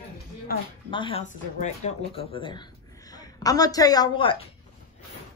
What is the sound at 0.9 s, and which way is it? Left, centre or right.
A woman's voice, centre.